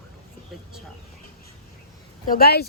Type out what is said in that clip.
શુભેચ્છા. તો ગાઈસ.